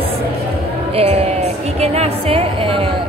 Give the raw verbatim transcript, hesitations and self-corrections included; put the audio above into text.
Eh, y que nace eh,